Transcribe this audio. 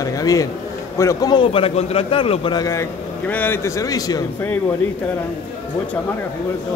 Bien. Bueno, ¿cómo hago para contratarlo, para que me hagan este servicio? En Facebook, en Instagram, Bocha Amarga, figura.